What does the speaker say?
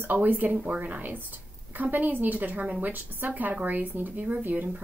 Always getting organized. Companies need to determine which subcategories need to be reviewed and